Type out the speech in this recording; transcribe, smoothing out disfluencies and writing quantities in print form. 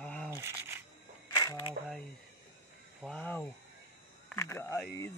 Wow wow guys, wow guys.